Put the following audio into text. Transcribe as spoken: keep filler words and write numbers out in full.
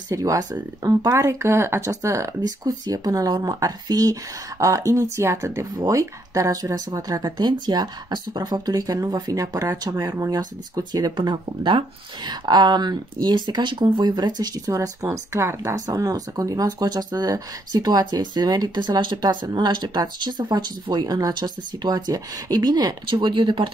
Serioasă. Îmi pare că această discuție până la urmă ar fi uh, inițiată de voi, dar aș vrea să vă atrag atenția asupra faptului că nu va fi neapărat cea mai armonioasă discuție de până acum, da? Um, este ca și cum voi vreți să știți un răspuns clar, da sau nu, să continuați cu această situație, se merită să-l așteptați, să nu-l așteptați, ce să faceți voi în această situație? Ei bine, ce văd eu de partea